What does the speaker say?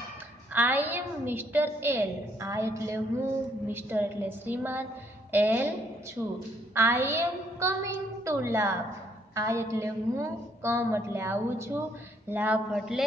I am Mister L. I એટલે હું, mister એટલે શ્રીમાન, એલ છું. I am coming to laugh. I એટલે હું, કમ એટલે આવું છું, લાફ એટલે.